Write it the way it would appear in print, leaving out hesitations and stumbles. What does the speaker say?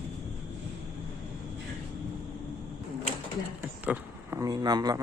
তো আমি নামলাম।